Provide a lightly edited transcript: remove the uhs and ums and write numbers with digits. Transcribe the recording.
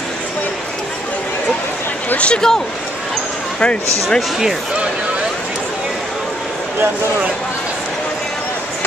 Where'd she go? Right, she's right here. Yeah, I'm going right.